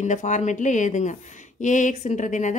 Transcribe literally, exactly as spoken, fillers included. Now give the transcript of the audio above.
இந்த ஃபார்மேட்டில் எழுதுங்க. ஏஎக்ஸ்ன்றது என்னது?